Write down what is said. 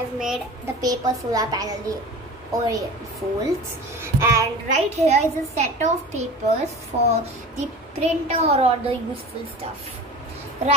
I've made the paper solar panel, the Orientfolds, and right here is a set of papers for the printer or the useful stuff.